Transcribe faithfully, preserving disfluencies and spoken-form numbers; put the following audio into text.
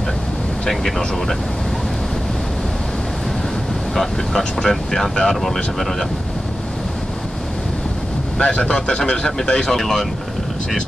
Senkin osuuden. kaksikymmentäkaksi prosenttia tämä arvonlisävero. Ja näissä tuotteissa, mitä iso silloin siis.